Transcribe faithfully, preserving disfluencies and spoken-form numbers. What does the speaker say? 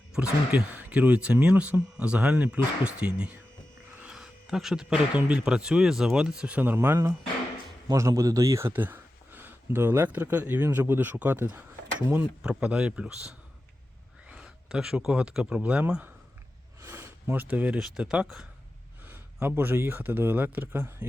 Форсунки керуються мінусом, а загальний плюс постійний. Так що тепер автомобіль працює, заводиться, все нормально. Можна буде доїхати до електрика, і він вже буде шукати, чому пропадає плюс. Так що у кого така проблема, можете вирішити так, або ж їхати до електрика.